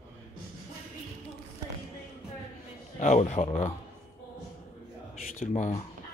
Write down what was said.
ها هو الحر، ها شفت الماء.